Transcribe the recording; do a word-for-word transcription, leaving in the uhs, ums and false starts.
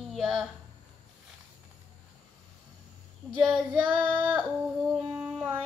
Jazaohum.